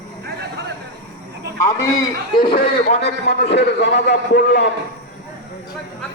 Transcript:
আমি এসেই অনেক মানুষের জানাজা পড়লাম।